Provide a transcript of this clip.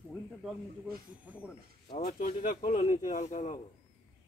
উইলটা dog নিচু করে ছোট করে না। আবার চটিটা খোলো, নিচে হালকা লাবো।